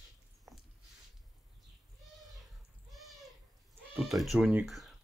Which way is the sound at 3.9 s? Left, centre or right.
Centre.